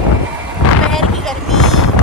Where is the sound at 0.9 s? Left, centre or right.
Centre.